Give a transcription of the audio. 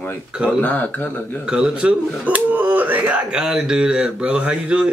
White. Color? Nah, color, yeah. Color too? Ooh, nigga, I gotta do that, bro. How you do it?